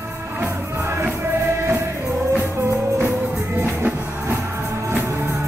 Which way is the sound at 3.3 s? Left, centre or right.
Right.